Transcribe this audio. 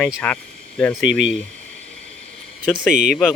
ไม่ชักเรือน CB ชุดสีเบิก